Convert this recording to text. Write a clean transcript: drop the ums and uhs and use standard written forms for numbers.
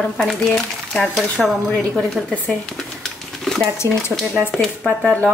গরম পানি দিয়ে তারপরে সব আম্মু রেডি করে ফেলতেছে। দারচিনি, ছোট এলাচ, তেজপাতা,